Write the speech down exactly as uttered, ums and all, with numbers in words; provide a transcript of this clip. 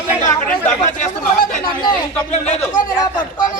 అక్కడ ధర్నా చేస్తున్నాం అంతే, ఏం తప్పేం లేదు. పట్టుకొని ఇలా పట్టుకొని.